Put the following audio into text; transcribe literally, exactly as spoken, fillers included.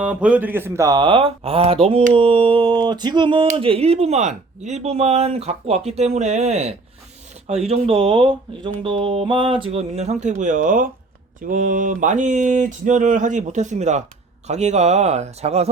보여드리겠습니다. 아, 너무 지금은 이제 일부만 일부만 갖고 왔기 때문에 아, 이 정도 이 정도만 지금 있는 상태고요. 지금 많이 진열을 하지 못했습니다. 가게가 작아서.